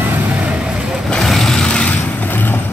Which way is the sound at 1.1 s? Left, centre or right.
Centre.